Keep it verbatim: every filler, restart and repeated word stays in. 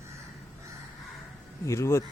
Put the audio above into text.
இருபத்தி.